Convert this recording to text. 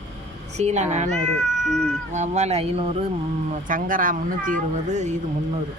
சீலா 400, வவ்வால் 500, சங்கரா 320, இது 300.